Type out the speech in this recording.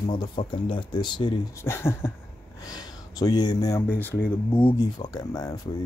Motherfucking left this city. So yeah, man, I'm basically the boogie fucking man for